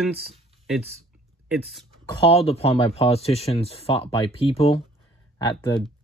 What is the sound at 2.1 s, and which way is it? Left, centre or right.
Speech, centre.